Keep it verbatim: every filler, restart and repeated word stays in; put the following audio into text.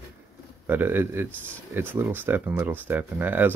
But it, it's it's little step and little step, and as